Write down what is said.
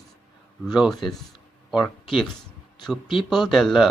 roses, or gifts to people they love.